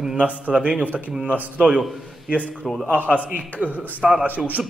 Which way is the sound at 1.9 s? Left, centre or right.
Centre.